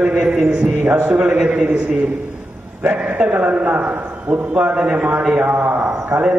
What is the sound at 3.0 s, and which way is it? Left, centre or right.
A man's voice, right.